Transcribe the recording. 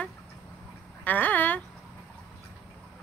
Ah.